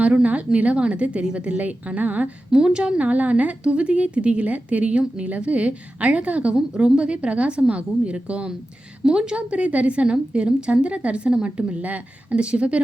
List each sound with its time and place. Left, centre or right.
0.0 s a woman's voice: right
2.5 s a woman's voice: centre
3.0 s a woman's voice: right